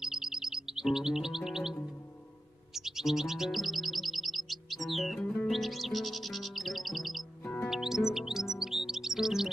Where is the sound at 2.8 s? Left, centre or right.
Centre.